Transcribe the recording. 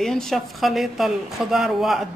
ينشف خليط الخضار.